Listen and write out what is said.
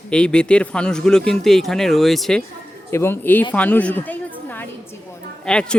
এই বেতের ফানুসগুলো কিন্তু এইখানে রয়েছে এবং এই ফানুস এটাই হচ্ছে নারীর জীবন। অ্যাকচুয়ালি।